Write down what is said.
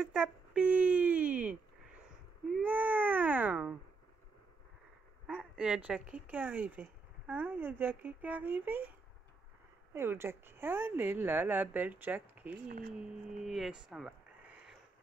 Tapis. Non. Ah, il y a Jackie qui est arrivée. Ah, il y a Jackie qui est arrivée. Et où Jackie? Elle est là, la belle Jackie. Elle s'en va.